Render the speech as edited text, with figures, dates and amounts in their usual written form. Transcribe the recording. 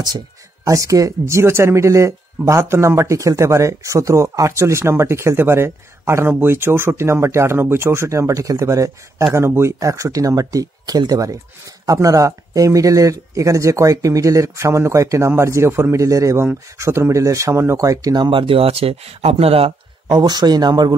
আছে। আজকে 04 মিডলে 72 নাম্বারটি খেলতে পারে, 17 48 নাম্বারটি খেলতে পারে, 98 64 নাম্বারটি, 98 64 নাম্বারটি খেলতে পারে, 91 61 নাম্বারটি খেলতে পারে। আপনারা এই মিডলের এখানে যে কয়েকটি মিডলের সামান্য কয়েকটি নাম্বার, 04 মিডলের এবং 17 মিডলের সামান্য কয়েকটি নাম্বার দেওয়া আছে, আপনারা অবশ্যই এই নাম্বারগুলো।